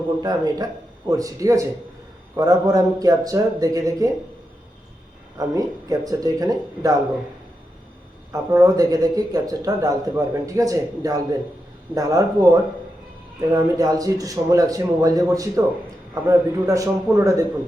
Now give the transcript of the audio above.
কোনটা আমি এটা করছি, ঠিক আছে। করার পর আমি ক্যাপচার দেখে দেখে আমি ক্যাপচারটা এখানে ডালবো। আপনারাও দেখে দেখে ক্যাপচারটা ডালতে পারবেন, ঠিক আছে। ডালবেন, ডালার পর এবার আমি ডালছি, একটু সময় লাগছে, মোবাইল দিয়ে করছি তো, আপনারা ভিডিওটা সম্পূর্ণটা দেখুন।